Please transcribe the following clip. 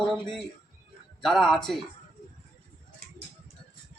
ধর্মাবলম্বী যারা আছে।